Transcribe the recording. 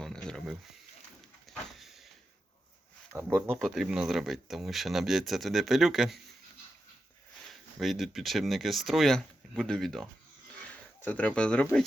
Не зробив. А борно потрібно зробити, тому що наб'ється туди пилюки, вийдуть підшипники з строя і буде біда. Це треба зробити.